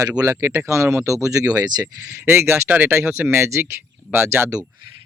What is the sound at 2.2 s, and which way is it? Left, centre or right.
Speech, right.